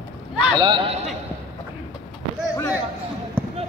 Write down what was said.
Wala.